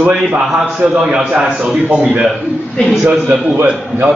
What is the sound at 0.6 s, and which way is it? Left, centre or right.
A man's voice, right.